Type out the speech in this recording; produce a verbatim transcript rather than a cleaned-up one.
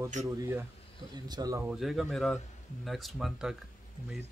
बहुत ज़रूरी है। तो इंशाल्लाह हो जाएगा मेरा नेक्स्ट मंथ तक, उम्मीद।